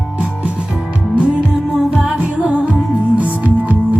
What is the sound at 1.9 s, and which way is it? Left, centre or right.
Music, centre.